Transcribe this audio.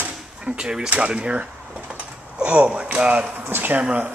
Okay, we just got in here. Oh my God, this camera.